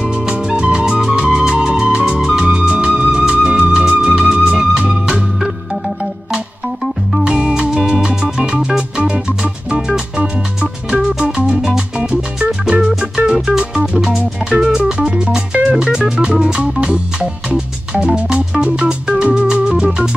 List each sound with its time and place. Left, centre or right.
0.0 s music: centre
7.2 s music: centre
19.4 s organ: centre